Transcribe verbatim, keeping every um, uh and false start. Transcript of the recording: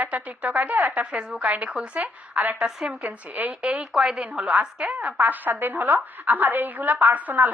একটা TikTok ID আর একটা Facebook ID খুলছি আর একটা সিম কিনছি। এই এই কয়দিন হলো, আজকে পাঁচ সাত দিন হলো আমার এইগুলা পার্সোনাল।